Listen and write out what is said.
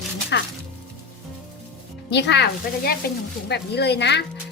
นี่ค่ะ นี่ค่ะก็จะแยกเป็นถุงๆแบบนี้เลยนะ